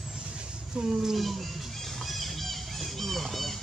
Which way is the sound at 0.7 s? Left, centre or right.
Right.